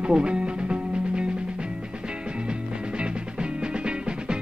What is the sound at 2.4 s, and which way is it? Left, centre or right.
Music, centre.